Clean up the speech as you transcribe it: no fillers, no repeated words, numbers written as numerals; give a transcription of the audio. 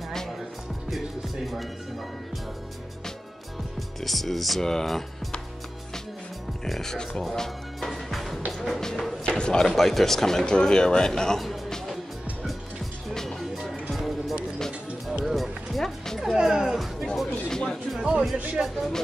This is, yeah, this is cool. There's a lot of bikers coming through here right now. Yeah.